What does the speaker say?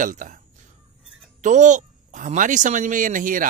चलता है। तो हमारी समझ में ये नहीं रहा।